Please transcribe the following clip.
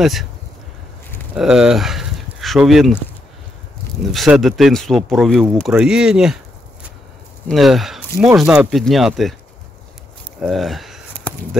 Що він все дитинство провів в Україні. Можна підняти.